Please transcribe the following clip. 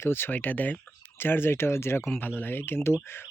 কেউ 6টা দেয়, যার যেটা যেরকম ভালো লাগে। কিন্তু।